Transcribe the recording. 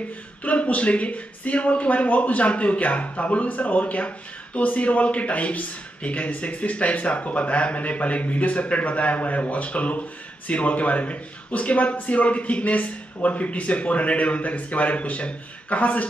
तुरंत पूछ लेंगे। सीयर वॉल के बारे में और कुछ जानते हो क्या, तो आप बोलोगे सर और क्या, तो सीयर वॉल के टाइप्स, ठीक है, जैसे 6 टाइप्स आपको पता है, मैंने पहले एक वीडियो सेपरेट बताया हुआ है, वॉच कर लो सीयर वॉल के बारे में। उसके बाद सीयर वॉल की थिकनेस 150 से 400 mm तक, इसके बारे में क्वेश्चन, कहाँ से।